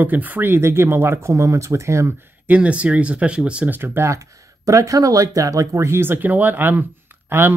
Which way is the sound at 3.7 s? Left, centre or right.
Right.